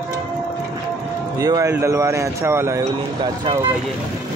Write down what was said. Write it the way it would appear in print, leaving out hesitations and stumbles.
ये ऑयल डलवा रहे हैं, अच्छा वाला है, एवलिन का अच्छा होगा ये।